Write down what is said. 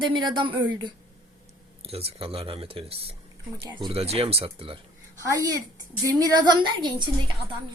Demir adam öldü. Yazık, Allah rahmet eylesin. Ama gerçekten. Hurdacıya mı sattılar? Hayır, demir adam derken içindeki adam.